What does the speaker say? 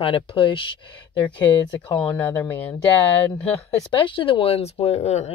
Trying to push their kids to call another man dad, especially the ones where,